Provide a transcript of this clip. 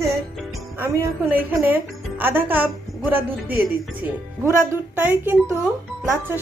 আমি এখন এখানে আধা কাপ গুঁড়া দুধ দিয়ে দিচ্ছি। গুঁড়া দুধটাই কিন্তু লাচ্ছা।